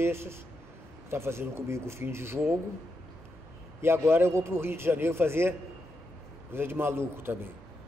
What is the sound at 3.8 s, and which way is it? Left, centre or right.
Speech, right.